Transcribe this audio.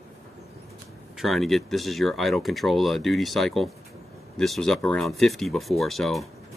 Trying to get, this is your idle control duty cycle. This was up around 50 before, so.